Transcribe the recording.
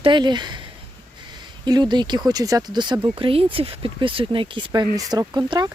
Готелі і люди, які хочуть взяти до себе українців, підписують на якийсь певний строк контракт.